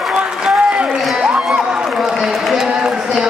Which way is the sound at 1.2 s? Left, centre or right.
Centre.